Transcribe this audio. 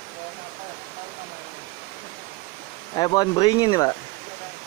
Pohon beringin nih, Pak.